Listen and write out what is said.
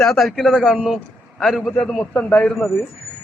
ആ തഴുക്കിലത് കാണുന്നു. ആ രൂപത്തിൽ അത് മൊത്തം ഉണ്ടായിരുന്നത്.